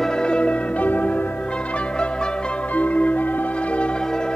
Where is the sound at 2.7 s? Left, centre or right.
Left.